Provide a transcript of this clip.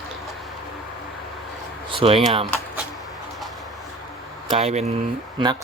สวยงาม กลายเป็นนัก